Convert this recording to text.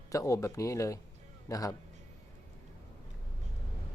จะโอบแบบนี้เลย นะครับ